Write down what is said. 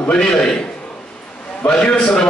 ഉപരിയായി വലിയൊരു ശതമാനം.